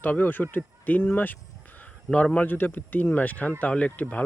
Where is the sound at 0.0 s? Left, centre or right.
Left.